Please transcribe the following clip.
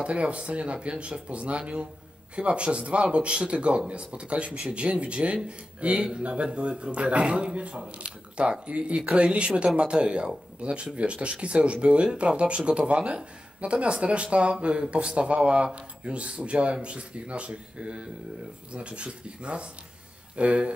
Materiał w Scenie na Piętrze w Poznaniu chyba przez 2 albo 3 tygodnie. Spotykaliśmy się dzień w dzień i... Nawet były próby rano i wieczorem. Tak, i kleiliśmy ten materiał. Znaczy, wiesz, te szkice już były, prawda, przygotowane, natomiast reszta powstawała już z udziałem wszystkich naszych, znaczy wszystkich nas.